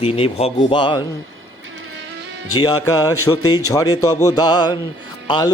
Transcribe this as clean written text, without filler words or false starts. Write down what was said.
দিনে ভগবান, যে আকাশ হতে ঝরে তব দান, আলো।